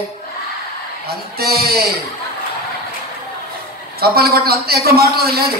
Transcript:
అంతే. చప్పట్లు కొట్టిన అంతే, ఎక్కువ మాట్లాడలేదు.